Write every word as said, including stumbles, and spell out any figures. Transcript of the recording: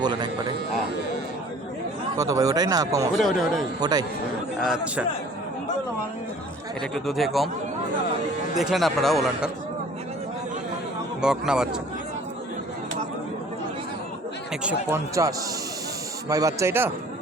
বলেন একবারে। কত ভাই, ওটাই না কম আছে? ওটাই ওটাই ওটাই। ওটাই। আচ্ছা, এটা একটু দুধে কম, দেখলেন আপনারা ওলানটা, বকনা বাচ্চা, একশো পঞ্চাশ। ভাই বাচ্চা এটা?